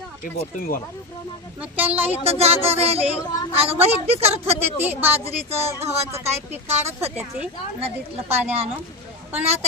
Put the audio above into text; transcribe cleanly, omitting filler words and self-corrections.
हे बोल, तुम्ही बोला. मग त्यांना इथं जागा राहिली आणि वहीत बी करत होते ती, बाजरीचं गव्हाचं काय पीक काढत होते ती नदीतलं पाणी आणून, पण आता.